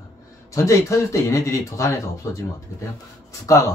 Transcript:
전쟁이 터질 때 얘네들이 도산해서 없어지면 어떻게 돼요? 국가가.